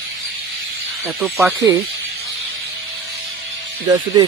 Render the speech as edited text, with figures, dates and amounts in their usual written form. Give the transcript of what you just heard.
এত পাখি যা শুধু।